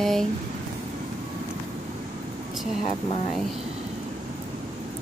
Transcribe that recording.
To have my